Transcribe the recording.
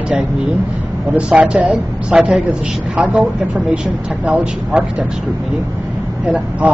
CITAG meeting. What is CITAG? CITAG is the Chicago Information Technology Architects Group meeting, and